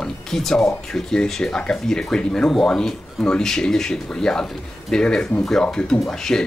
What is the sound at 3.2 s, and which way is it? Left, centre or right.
Speech, centre.